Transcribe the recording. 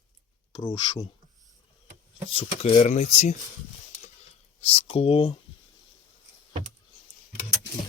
Прошу, цукерниці, скло.